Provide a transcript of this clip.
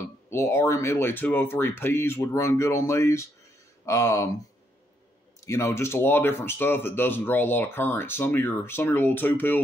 Little RM Italy 203Ps would run good on these. You know, just a lot of different stuff that doesn't draw a lot of current. Some of your little 2 pills.